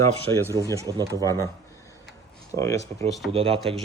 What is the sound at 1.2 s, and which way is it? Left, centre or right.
Speech, centre.